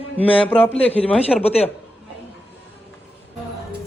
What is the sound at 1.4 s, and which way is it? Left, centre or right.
Speech, left.